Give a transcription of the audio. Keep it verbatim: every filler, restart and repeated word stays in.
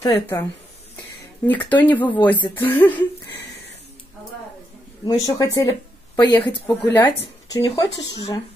Это никто не вывозит. Мы еще хотели поехать погулять. Что, не хочешь уже?